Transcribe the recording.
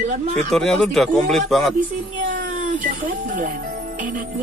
Fiturnya tuh udah komplit banget. Coklat Dilan, enaknya.